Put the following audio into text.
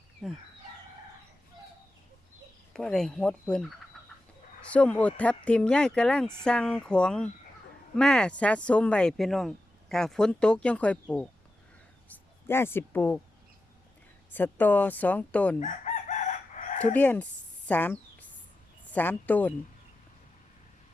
พอได้หดเพิ่น ส้มโอทับทิมยายกำลังสั่งของมาสะสมไว้พี่น้อง ถ้าฝนตกจั่งค่อยปลูก ยายสิปลูกสะตอสองต้น ทุเรียนสามต้น